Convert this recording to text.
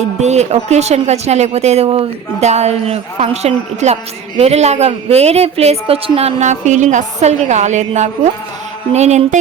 ఒకేషన్కి వచ్చినా లేకపోతే ఏదో ఫంక్షన్ ఇట్లా వేరేలాగా వేరే ప్లేస్కి వచ్చిన అన్న ఫీలింగ్ అస్సలకి కాలేదు నాకు. నేను ఎంత.